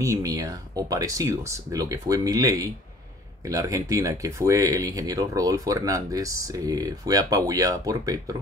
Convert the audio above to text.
O parecidos de lo que fue Milei en la Argentina, que fue el ingeniero Rodolfo Hernández, fue apabullada por Petro.